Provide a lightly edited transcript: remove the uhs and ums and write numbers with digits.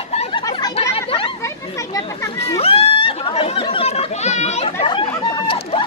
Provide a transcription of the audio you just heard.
Pasay.